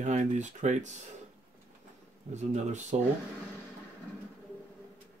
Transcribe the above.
Behind these crates, there's another soul.